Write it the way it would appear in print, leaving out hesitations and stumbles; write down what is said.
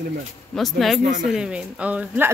مصنع ابن سليمان. لا.